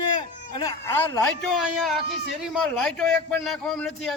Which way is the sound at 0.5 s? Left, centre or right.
Centre.